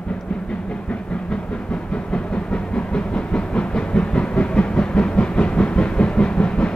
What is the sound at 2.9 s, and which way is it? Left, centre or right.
Train, left.